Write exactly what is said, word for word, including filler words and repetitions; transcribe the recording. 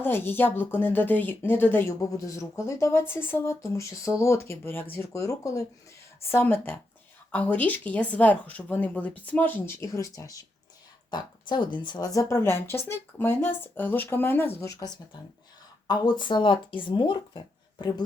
Але я яблуко не додаю, не додаю, бо буду з руколою давати цей салат, тому що солодкий буряк з гіркою руколою саме те. А горішки я зверху, щоб вони були підсмажені і хрустящі. Так, це один салат. Заправляємо часник, майонез, ложка майонезу, ложка сметани. А от салат із моркви приблизно.